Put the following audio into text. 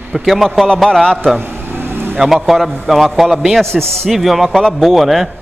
Porque é uma cola barata, é uma cola bem acessível, é uma cola boa, né?